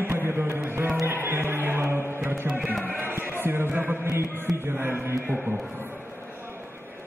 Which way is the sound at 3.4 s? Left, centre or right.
Right.